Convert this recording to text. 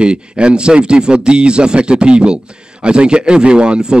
And safety for these affected people. I thank everyone for